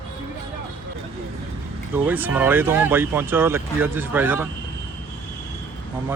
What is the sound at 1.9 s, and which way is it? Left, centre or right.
Speech, centre.